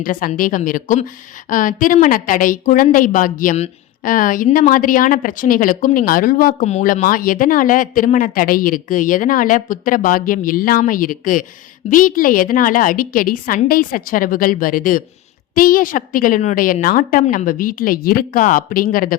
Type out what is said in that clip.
சந்தேகம் இருக்கும். திருமண தடை, குழந்தை பாக்கியம், இந்த மாதிரியான பிரச்சனைகளுக்கும் நீங்கள் அருள்வாக்கு மூலமா எதனால திருமண தடை இருக்கு, எதனால புத்திர பாக்கியம் இல்லாம இருக்கு, வீட்டில் எதனால அடிக்கடி சண்டை சச்சரவுகள் வருது, தீய சக்திகளினுடைய நாட்டம் நம்ம வீட்டில் இருக்கா அப்படிங்கிறத.